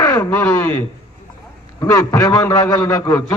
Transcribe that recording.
మీరు మీ ప్రేమానురాగాలు నాకు.